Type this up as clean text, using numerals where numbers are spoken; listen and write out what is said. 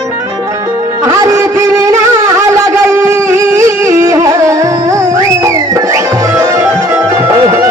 हरी दिल ना लगई है।